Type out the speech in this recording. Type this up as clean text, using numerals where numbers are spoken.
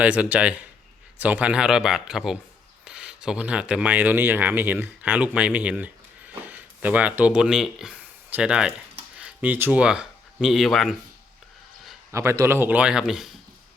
ใครสนใจ 2,500 บาทครับผม 2,500แต่ไม้ตัวนี้ยังหาไม่เห็น หาลูกไม้ไม่เห็น แต่ว่าตัวบนนี้ใช้ได้ มีชัวร์มี A1 เอาไปตัวละ600ครับนี่